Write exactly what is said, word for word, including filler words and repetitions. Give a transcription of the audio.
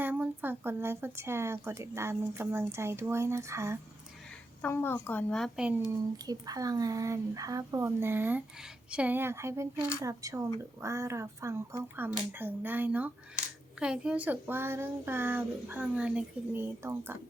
มนฝากกดไลค์กดแชร์กดติดตามเป็นกำลังใจด้วยนะคะ ต้องบอกก่อนว่าเป็นคลิปพลังงานภาพรวมนะฉันอยากให้เพื่อนๆรับชมหรือว่ารับฟังเพื่อความบันเทิงได้เนาะ ใครที่รู้สึกว่าเรื่องราวหรือพลังงานในคลิปนี้ตรงกับ